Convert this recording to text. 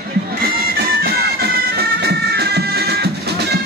(no speech)